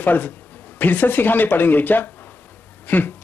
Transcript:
फर्ज फिर से सिखाने पड़ेंगे क्या?